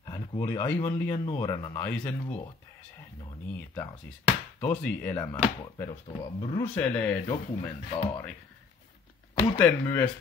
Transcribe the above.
Hän kuoli aivan liian nuorena naisen vuoteeseen. No niin, tää on siis tosi elämään perustuva Bruce Lee -dokumentaari. Kuten myös.